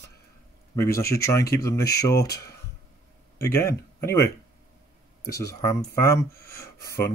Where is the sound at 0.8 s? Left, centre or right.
Centre.